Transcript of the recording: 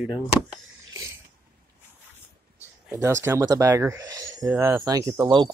You know, it does come with a bagger. I think at the local.